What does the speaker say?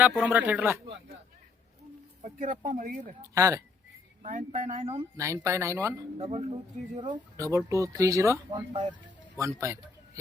Phone number ಹೇಳ್ರಲ್ಲ. Fakkirappa ಮಳಗಿರಿ. ಹಾಂ ರೀ. 9591. 9591. 2230. 2230. 15. 15.